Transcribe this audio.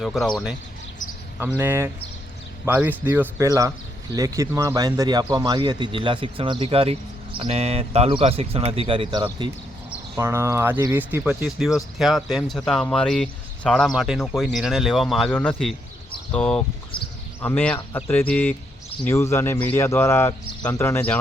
છોકરાઓને અમને 22 દિવસ પહેલાં લેખિતમાં બાંયધરી આપવામાં આવી હતી જિલ્લા શિક્ષણ અધિકારી અને તાલુકા શિક્ષણ અધિકારી તરફથી, પણ આજે 20થી 25 દિવસ થયા તેમ છતાં અમારી શાળા માટેનો કોઈ નિર્ણય લેવામાં આવ્યો નથી. તો અમે અત્રેથી ન્યૂઝ અને મીડિયા દ્વારા તંત્રને જણાવ.